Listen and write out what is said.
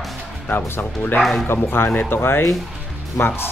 Tapos ang kulay niya, yung kamukha nito kay Max.